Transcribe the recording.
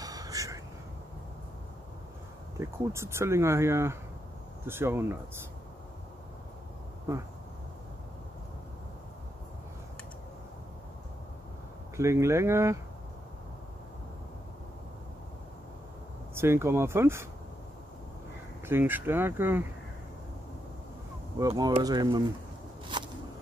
Schön. Der coolste Zillinger hier des Jahrhunderts. Ja. Klingenlänge 10,5. Klingenstärke. Oder mal besser hier mit dem.